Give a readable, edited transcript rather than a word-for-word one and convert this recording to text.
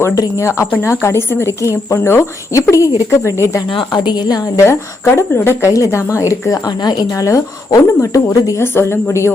போடுறீங்க? அப்பனா கடைசி வரைக்கும் என் பொண்ணு இப்படியே இருக்க வேண்டியதுதானா? அது எல்லாம் அந்த கடவுளோட கையில தாமா இருக்கு. ஆனா என்னால ஒண்ணு மட்டும் உறுதியா சொல்ல முடியும்.